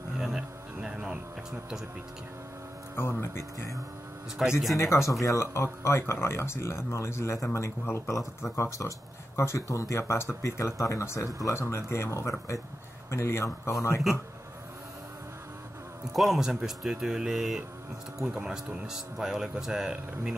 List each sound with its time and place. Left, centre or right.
0.2 s music: centre
3.0 s speech: left
4.4 s speech: centre
4.7 s speech: left
16.1 s speech: centre